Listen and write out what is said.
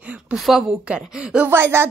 Por favor, cara. Não vai dar.